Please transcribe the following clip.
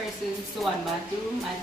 Persons to one bathroom.